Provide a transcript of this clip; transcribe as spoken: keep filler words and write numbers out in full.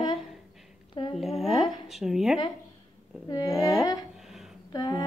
L, shumë mirë. Dhe.